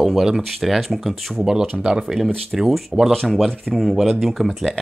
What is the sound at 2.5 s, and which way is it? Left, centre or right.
Speech, centre.